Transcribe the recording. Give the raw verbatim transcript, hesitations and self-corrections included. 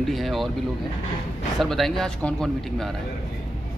हैं और भी लोग हैं। सर बताएंगे आज कौन कौन मीटिंग में आ रहा है?